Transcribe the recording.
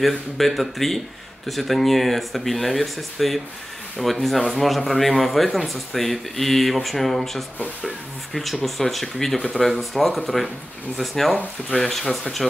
Бета 3, то есть это не стабильная версия стоит. Вот, не знаю, возможно, проблема в этом состоит. И, в общем, я вам сейчас включу кусочек видео, которое я заслал, которое заснял, которое я сейчас хочу.